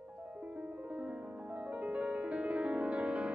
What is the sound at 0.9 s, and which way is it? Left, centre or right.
Music, right.